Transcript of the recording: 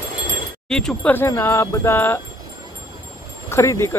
Beach ઉપર છે ને આ બધા ખરીદી કરે.